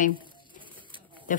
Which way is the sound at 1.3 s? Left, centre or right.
Left.